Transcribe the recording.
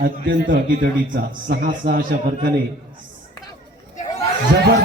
अत्यंत अटीतटीचा 6-6 अशा फरकाने. जबरदस्त.